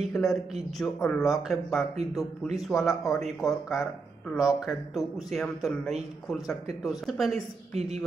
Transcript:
Colour की जो unlock है, बाकी दो पुलिस वाला और एक और कार लॉक है, तो उसे हम तो नहीं खोल सकते। तो सबसे पहले इस पीली।